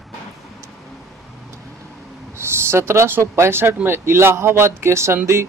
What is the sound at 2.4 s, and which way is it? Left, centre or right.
Speech, right.